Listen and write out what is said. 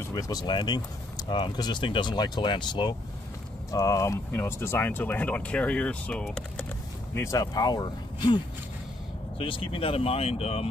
With was landing, because this thing doesn't like to land slow. You know, it's designed to land on carriers, so it needs to have power. So just keeping that in mind.